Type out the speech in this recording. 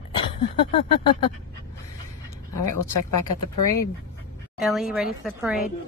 All right, we'll check back at the parade. Ellie, you ready for the parade?